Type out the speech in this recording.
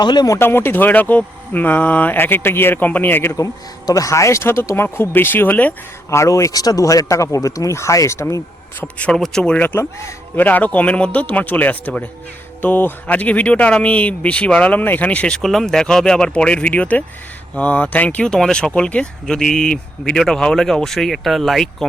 তাহলে মোটামুটি ধরে রাখো এক একটা গিয়ার কোম্পানি এক রকম, তবে হায়েস্ট হয়তো তোমার খুব বেশি হলে আরও এক্সট্রা 2000 টাকা পড়বে। তুমি হায়েস্ট, আমি সর্বোচ্চ বলে রাখলাম, এবারে আরও কমের মধ্যেও তোমার চলে আসতে পারে। তো আজকে ভিডিওটা আর আমি বেশি বাড়ালাম না, এখানেই শেষ করলাম। দেখা হবে আবার পরের ভিডিওতে। Thank you তোমাদের সকলকে। যদি ভিডিওটা ভালো লাগে অবশ্যই একটা লাইক, কমেন্ট।